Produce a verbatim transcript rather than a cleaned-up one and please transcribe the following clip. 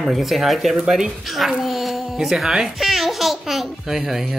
You can say hi to everybody. Hello. You can say hi? Hi, hi, hi. Hi, hi, hi.